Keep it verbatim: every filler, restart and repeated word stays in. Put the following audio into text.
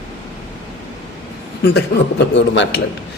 అంతకన్నా లోపల ఎవడు మాట్లాడు.